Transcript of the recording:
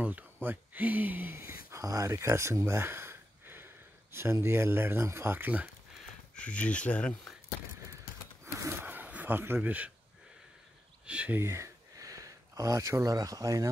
Oldu. Vay. Harikasın be. Sen diğerlerden farklı. Şu cinslerin farklı bir şeyi. Ağaç olarak aynen.